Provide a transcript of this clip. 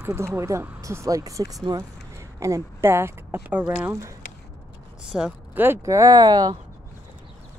Go the whole way down to like 6 North and then back up around. So, good girl.